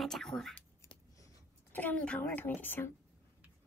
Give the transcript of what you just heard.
假货吧，就这个蜜桃味儿特别香。